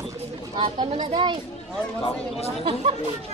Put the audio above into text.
Ato na na, day.